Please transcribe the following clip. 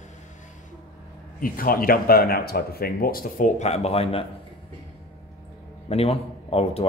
You don't burn out type of thing. What's the thought pattern behind that? Anyone? Or do